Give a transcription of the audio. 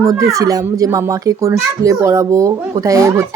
মধ্যে ছিলাম যে মামাকে কোন স্কুলে পড়াবো, কোথায় ভর্তি।